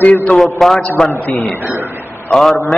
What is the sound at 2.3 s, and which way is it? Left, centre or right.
Speech, centre.